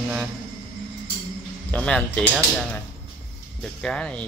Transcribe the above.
Cho mấy anh chị hết ra này. Đực cái này.